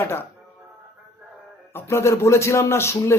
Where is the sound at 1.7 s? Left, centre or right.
Left.